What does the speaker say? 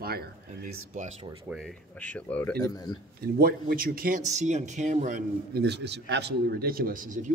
Fire. And these blast doors weigh a shitload. And what you can't see on camera, and this is absolutely ridiculous, is if you